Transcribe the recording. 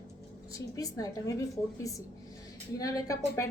Three piece না, এটা maybe four পিসই। ইনারের কাপড়, প্যান্ট।